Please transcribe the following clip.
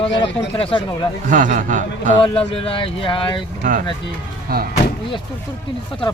Phone केला 9:30ला. हां हां हां कवाल लावलेला आहे, हे आहे दुकानाची. येस तर तिने पत्रा.